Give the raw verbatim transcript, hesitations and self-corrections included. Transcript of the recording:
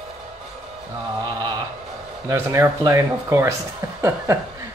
Ah, there's an airplane, of course.